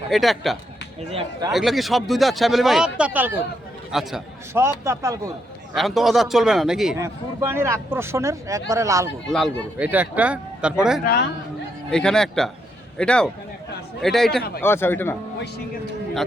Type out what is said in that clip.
এটা একটা। এই যে একটা। এগুলো কি সব দুই দাঁত সাহেব আলী ভাই? সব দাতাল গরু। আচ্ছা। সব দাতাল গরু। এখন তো অদাঁত চলবে না নাকি? হ্যাঁ, কুরবানির আকর্ষণের একবারে লাল গরু। লাল গরু। এটা একটা, তারপরে একটা, এখানে একটা, এটাও এটা এটা, ও আচ্ছা, ওইটা না। ওই সিংহের।